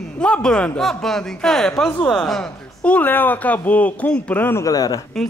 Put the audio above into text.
Uma banda. Uma banda em casa. É, pra zoar. Hunters. O Léo acabou comprando, galera, um